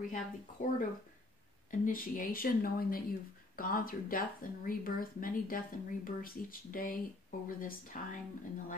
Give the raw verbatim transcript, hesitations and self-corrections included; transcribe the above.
We have the Court of Initiation, knowing that you've gone through death and rebirth, many death and rebirths each day over this time in the last.